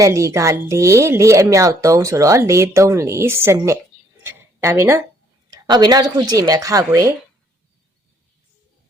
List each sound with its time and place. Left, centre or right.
0.0 s speech: centre
4.2 s a sound: centre
5.6 s speech: centre